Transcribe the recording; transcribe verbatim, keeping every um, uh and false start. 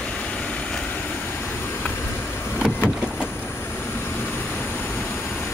(no speech)